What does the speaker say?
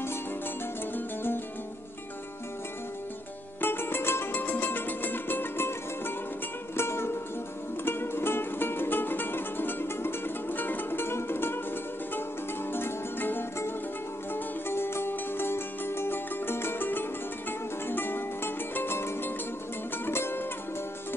(no speech)